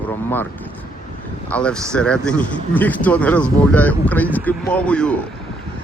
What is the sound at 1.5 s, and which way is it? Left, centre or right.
Speech, centre.